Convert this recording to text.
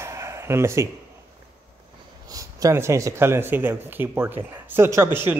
Let me see. I'm trying to change the color and see if they can keep working. Still troubleshooting.